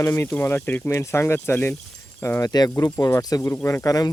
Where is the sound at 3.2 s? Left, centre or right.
Left.